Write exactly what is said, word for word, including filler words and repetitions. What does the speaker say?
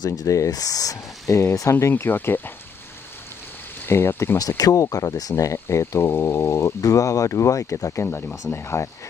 善寺です。えー、さん連休明け、えー、やってきました。今日からですね、えーと、ルアーはルアー池だけになりますね。はい。